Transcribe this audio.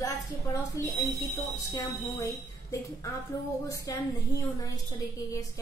आज के पड़ोस वाली आंटी तो स्कैम हो गई, लेकिन आप लोगों को स्कैम नहीं होना है इस तरीके के।